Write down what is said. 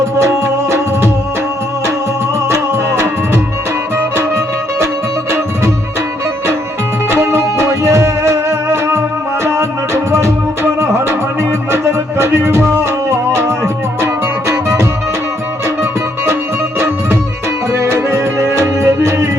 પણ કોઈએ મારા નટવર ઉપર હરમની નજર કરી હોય. અરે રે રે દેવી.